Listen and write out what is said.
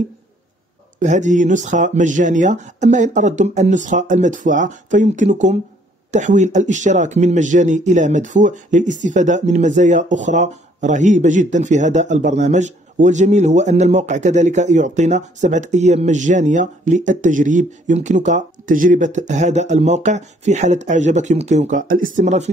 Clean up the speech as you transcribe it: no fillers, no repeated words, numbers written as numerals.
هذه نسخة مجانية. أما إن أردتم النسخة المدفوعة فيمكنكم تحويل الاشتراك من مجاني إلى مدفوع للاستفادة من مزايا أخرى رهيبة جدا في هذا البرنامج. والجميل هو أن الموقع كذلك يعطينا 7 أيام مجانية للتجريب. يمكنك تجربة هذا الموقع، في حالة أعجبك يمكنك الاستمرار في.